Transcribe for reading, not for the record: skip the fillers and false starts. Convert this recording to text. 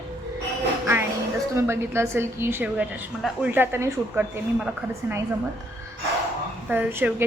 आणि जसं तुम्ही बघितलं असेल की शेवग्याच्या, मला उलट्या हाताने शूट करते मी, मला खरंच हे नाही जमत. तर शेवग्या.